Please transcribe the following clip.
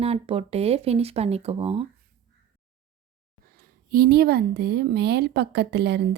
Not போட்டு finish பண்ணிக்குவோம். இனி வந்து மேல் பக்கத்துலேருந்து.